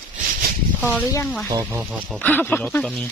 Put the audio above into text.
พอหรือยังวะ พอพอพอพอที่รถก็มี